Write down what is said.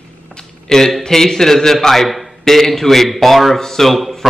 It tasted as if I bit into a bar of soap from